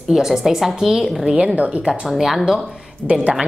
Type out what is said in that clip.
Y os estáis aquí riendo y cachondeando del tamaño.